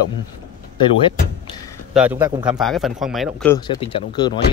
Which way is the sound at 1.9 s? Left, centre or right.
Centre.